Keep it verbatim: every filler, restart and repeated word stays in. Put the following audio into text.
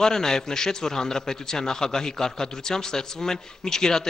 Նաև նշեց, որ Հանրապետության նախագահի կարգադրությամբ ստեղծվում են միջգերատեսչական։